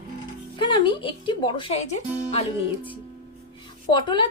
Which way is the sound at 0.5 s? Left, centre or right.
Centre.